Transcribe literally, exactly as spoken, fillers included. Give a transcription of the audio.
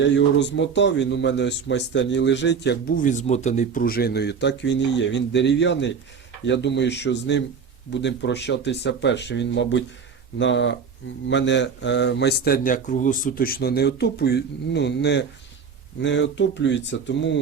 Я його розмотав, він у мене ось в майстерні лежить. Як був він змотаний пружиною, так він і є. Він дерев'яний. Я думаю, що з ним будемо прощатися першим. Він, мабуть, на мене е, майстерня круглосуточно не отоплює, ну, не, не отоплюється, тому.